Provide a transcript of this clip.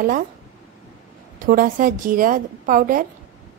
थोड़ा सा जीरा पाउडर।